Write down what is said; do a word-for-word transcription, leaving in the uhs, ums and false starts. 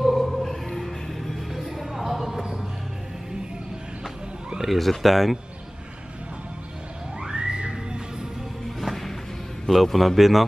Kijk, hier is de tuin. We lopen naar binnen.